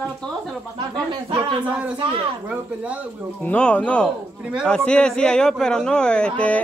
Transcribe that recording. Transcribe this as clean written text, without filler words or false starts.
Todo se lo va a comer. Yo pensaba era así, huevo pelado, huevo. No, no. Primero así decía yo, pero no,